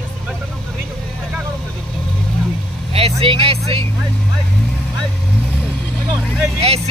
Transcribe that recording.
Mais para cá um bocadinho, para cá agora um bocadinho. É sim, é sim. Mais, mais, mais. Agora, é sim.